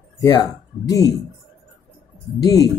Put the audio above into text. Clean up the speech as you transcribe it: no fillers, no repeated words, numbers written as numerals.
Here D, D.